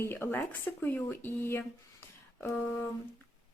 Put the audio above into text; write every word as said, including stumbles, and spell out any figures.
Лексикою і е,